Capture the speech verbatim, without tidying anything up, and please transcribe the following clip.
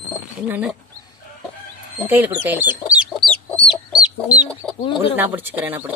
இன்னொன்று உன் கையில் கொடு, கையில் கொடு. நான் பிடிச்சிக்கிறேன், நான்.